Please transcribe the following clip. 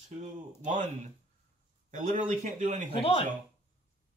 2, 1. I literally can't do anything. Hold on. So.